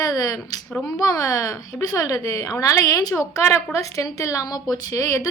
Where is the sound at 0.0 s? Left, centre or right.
Left.